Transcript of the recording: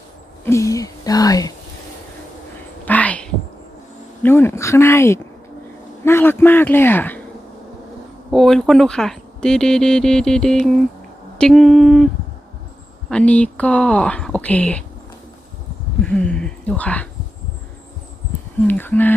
นี่ได้ ไป นู่นข้างหน้าอีก น่ารักมากเลยอ่ะ โอ้ยทุกคนดูค่ะ ดีดีดีดีดีดิงจึง อันนี้ก็โอเค ดูค่ะ ข้างหน้า